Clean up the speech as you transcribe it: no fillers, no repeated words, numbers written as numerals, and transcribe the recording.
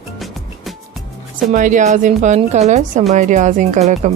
Some ideas in one color, some ideas in color